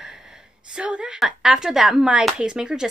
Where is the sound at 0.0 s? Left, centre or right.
Centre.